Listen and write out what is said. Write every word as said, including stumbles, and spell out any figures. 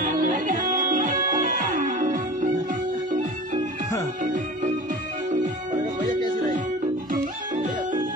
भैया कैसी रही?